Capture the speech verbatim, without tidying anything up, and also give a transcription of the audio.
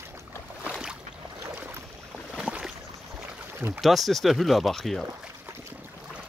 Und das ist der Hüllerbach hier.